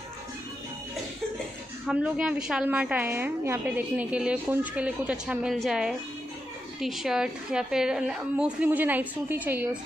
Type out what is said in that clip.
हम लोग यहाँ विशाल मार्ट आए हैं, यहाँ पे देखने के लिए कुंज के लिए कुछ अच्छा मिल जाए, टी शर्ट या फिर मोस्टली मुझे नाइट सूट ही चाहिए।